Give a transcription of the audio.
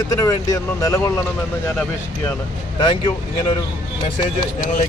വേണ്ടി എന്നും നിലകൊള്ളണമെന്ന് ഞാൻ അപേക്ഷിക്കുകയാണ്. Thank you. ഇങ്ങനൊരു മെസ്സേജ് ഞങ്ങളിലേക്ക്.